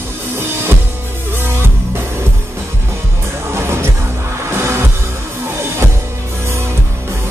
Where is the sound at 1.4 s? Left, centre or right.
Right.